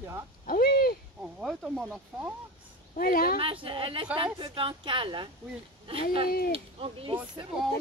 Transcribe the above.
Ah oui. On retombe en enfance. Voilà. Dommage, elle est un peu bancale, hein. Oui. Allez. On glisse. Bon, c'est bon.